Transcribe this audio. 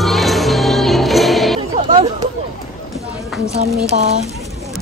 감사합니다.